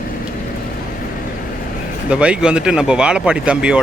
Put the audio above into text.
இந்த பைக் வந்துட்டு நம்ம வாழப்பாடி தம்பியோட.